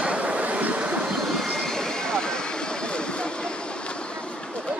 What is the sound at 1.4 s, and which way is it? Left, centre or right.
Vehicle, centre.